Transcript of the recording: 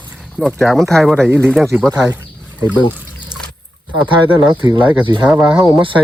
นอกจากมันถ่ายบ่ได้อีหลีจังสิบ่ถ่ายให้เบิ่ง ถ้าถ่ายแต่หลังถืกหลายก็สิหาว่าเฮามาใส่